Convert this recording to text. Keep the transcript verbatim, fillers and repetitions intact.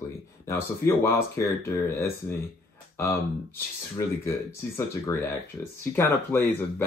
Now, Sophia Wilde's character, Esme, um, she's really good. She's such a great actress. She kind of plays a